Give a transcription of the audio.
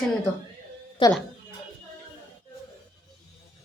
तो चला.